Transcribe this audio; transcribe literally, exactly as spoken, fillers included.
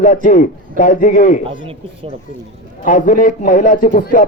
काळजी घे. अजून एक कुस्ती सोडा पूर्वी. अजून एक महिलाची कुस्ती.